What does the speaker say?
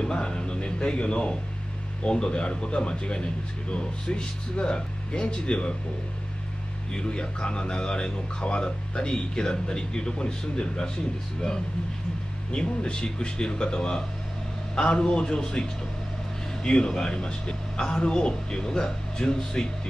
まあ、熱帯魚の温度であることは間違いないんですけど、水質が現地ではこう緩やかな流れの川だったり池だったりっていうところに住んでるらしいんですが、日本で飼育している方は RO 浄水器というのがありまして、RO っていうのが純水っていう。